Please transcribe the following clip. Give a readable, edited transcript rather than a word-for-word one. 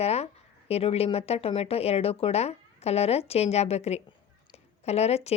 ಈರುಳ್ಳಿ ಮತ್ತು ಟೊಮೆಟೊ ಎರಡೂ ಕೂಡ ಕಲರ್ ಚೇಂಜ್ ಆಗ್ಬೇಕ್ರಿ. ಕಲರ್.